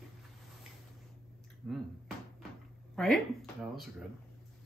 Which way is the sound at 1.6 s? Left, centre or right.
Centre.